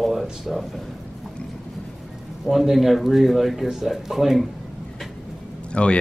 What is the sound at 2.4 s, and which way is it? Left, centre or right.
A man's voice, centre.